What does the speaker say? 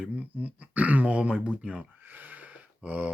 Мого майбутнього.